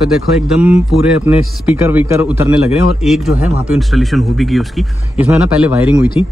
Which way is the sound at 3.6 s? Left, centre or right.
Centre.